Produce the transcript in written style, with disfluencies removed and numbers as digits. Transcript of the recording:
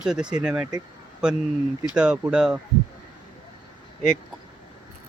होते सिनेमॅटिक, पण तिथं पुढं एक.